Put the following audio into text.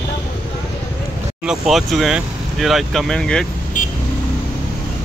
हम लोग पहुंच चुके हैं, ये रहा इसका मेन गेट।